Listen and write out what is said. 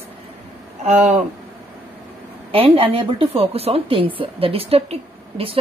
And unable to focus on things. The disruptive